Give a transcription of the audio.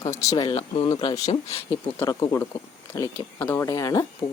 കുറച്ച് വെള്ളം 3 പ്രാവശ്യം ഈ പൂത്തറക്ക് കൊടുക്കും, തളിക്കും. അതോടെയാണ് പൂ.